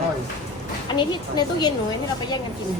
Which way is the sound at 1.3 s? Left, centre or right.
Centre.